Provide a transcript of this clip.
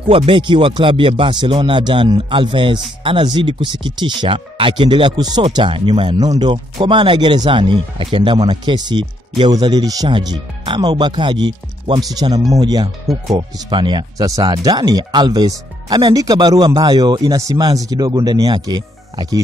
Kuwa beki wa klabu ya Barcelona Dani Alves anazidi kusikitisha, akiendelea kusota nyuma ya nondo kwa maana ya gerezani, akiandamwa na kesi ya udhalilishaji ama ubakaji wa msichana mmoja huko Hispania. Sasa Dani Alves ameandika barua ambayo ina simanzi kidogo ndani yake.